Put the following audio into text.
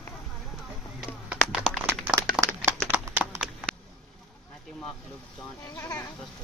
Matthew, Mark, Luke, John, Acts, Romans, First.